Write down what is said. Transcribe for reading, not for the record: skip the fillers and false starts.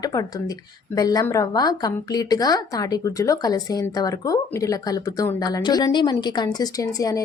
పడుతుంది. బెల్లం రవ్వ కంప్లీట్గా తాటిగుజ్జులో కలిసేంత వరకు మీరు ఇలా కలుపుతూ ఉండాలండి. చూడండి, మనకి కన్సిస్టెన్సీ అనేది.